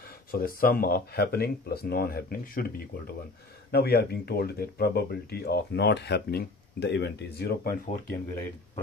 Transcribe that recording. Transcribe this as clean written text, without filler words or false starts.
So the sum of happening plus non-happening should be equal to 1. Now we are being told that probability of not happening the event is 0.4. Can we write